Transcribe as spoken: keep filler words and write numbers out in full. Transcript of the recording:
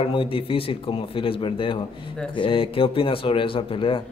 Muy difícil como Félix Verdejo. Eh, ¿Qué opinas sobre esa pelea?